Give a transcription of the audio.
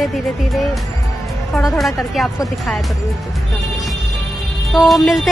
धीरे धीरे थोड़ा थोड़ा करके आपको दिखाया करूँगी कुछ ना कुछ। तो मिलते।